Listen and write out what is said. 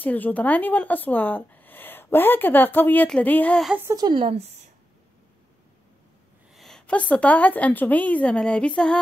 الجدران والأسوار، وهكذا قويت لديها حاسة اللمس، فاستطاعت أن تميز ملابسها.